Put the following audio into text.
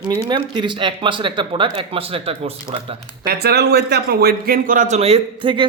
Minimum 30, এক মাসের একটা প্রোডাক্ট, এক মাসের একটা কোর্স প্রোডাক্টটা। ন্যাচারাল ওয়েতে আপনার ওয়েট গেইন করার জন্য এর থেকে।